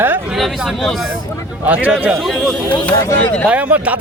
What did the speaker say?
আচ্ছা আচ্ছা ভাই, আমার দাঁত।